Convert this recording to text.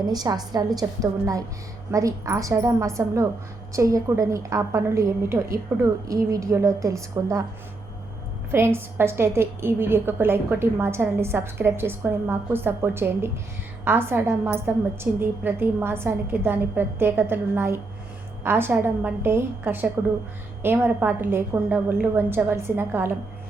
అని శాస్త్రాలు చెప్తూ ఉన్నాయి. మరి ఆషాఢ మాసంలో చేయకూడని ఆ పనులు ఏమిటో ఇప్పుడు ఈ వీడియోలో తెలుసుకుందాం. ఫ్రెండ్స్, ఫస్ట్ అయితే ఈ వీడియోకి ఒక లైక్ కొట్టి మా ఛానల్ని సబ్స్క్రైబ్ చేసుకొని మాకు సపోర్ట్ చేయండి. ఆషాఢ మాసం వచ్చింది. ప్రతి మాసానికి దాని ప్రత్యేకతలు ఉన్నాయి. ఆషాఢం అంటే కర్షకుడు ఏమరపాటు లేకుండా ఒళ్ళు వంచవలసిన కాలం.